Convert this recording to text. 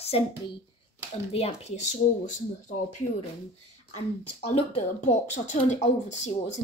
Sent me the Ampelosaurus and the Liopleurodon, and I looked at the box, I turned it over to see what was